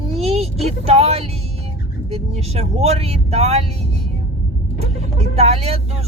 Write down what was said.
Ні Італії, вірніше, гори Італії. Італія дуже.